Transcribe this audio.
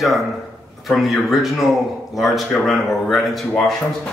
Done from the original large-scale reno where we're adding two washrooms.